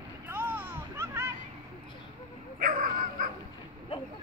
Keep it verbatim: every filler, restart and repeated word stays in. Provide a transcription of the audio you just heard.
Ja, kom här!